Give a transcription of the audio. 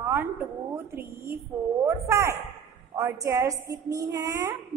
1 2 3 4 5। और चेयर्स कितनी हैं?